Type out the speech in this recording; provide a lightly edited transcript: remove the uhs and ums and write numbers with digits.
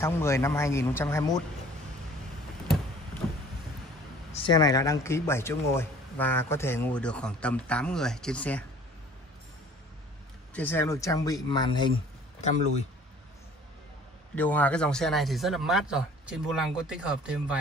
Tháng 10 năm 2021. Xe này đã đăng ký 7 chỗ ngồi và có thể ngồi được khoảng tầm 8 người trên xe. Trên xe được trang bị màn hình cam lùi. Điều hòa cái dòng xe này thì rất là mát rồi. Trên vô lăng có tích hợp thêm vài.